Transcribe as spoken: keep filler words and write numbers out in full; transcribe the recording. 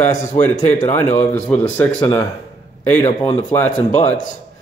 Fastest way to tape that I know of is with a six and a eight up on the flats and butts.